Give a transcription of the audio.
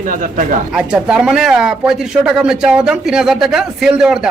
3000 টাকা। আচ্ছা, তার মানে 3500 টাকা আপনার চাওয়া দাম, 3000 টাকা সেল দেওয়ার দাম।